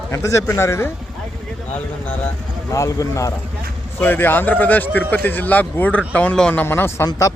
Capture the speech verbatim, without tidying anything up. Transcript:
ఎంత చెప్పినారు ఇది? నాలుగున్నర. నాలుగున్నర. సో ఇది ఆంధ్రప్రదేశ్ తిరుపతి జిల్లా గూడూరు టౌన్లో ఉన్నాం మనం సంత.